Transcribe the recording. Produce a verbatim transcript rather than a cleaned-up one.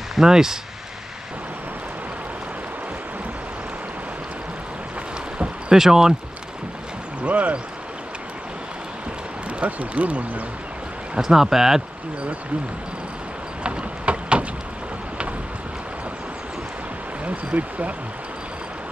Nice. Fish on. Right. That's a good one, man. That's not bad. Yeah, that's a good one. That's a big fat one.